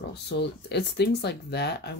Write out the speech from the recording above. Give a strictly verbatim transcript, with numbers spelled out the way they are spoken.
So it's things like that I